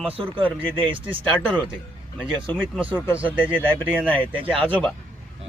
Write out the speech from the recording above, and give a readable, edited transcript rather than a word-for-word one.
मसूरकर म्हणजे ते ST starter होते, म्हणजे सुमित मसूरकर सध्या जे लायब्ररियन आहेत त्याचे आजोबा.